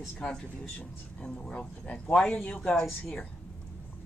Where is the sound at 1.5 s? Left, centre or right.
Left.